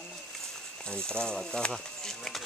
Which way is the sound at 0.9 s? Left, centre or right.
Centre.